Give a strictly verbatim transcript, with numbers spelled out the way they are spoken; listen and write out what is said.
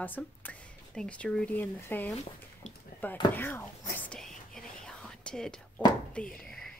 Awesome. Thanks to Rudy and the fam. But now we're staying in a haunted old theater.